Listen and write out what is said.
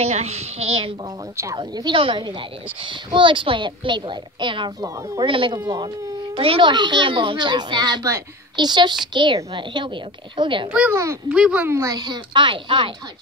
A hand bone challenge. If you don't know who that is, we'll explain it maybe later in our vlog. We're gonna make a vlog. We're gonna do a hand bone challenge. Really sad, but he's so scared, but he'll be okay. He'll get over it. We won't let him. All right.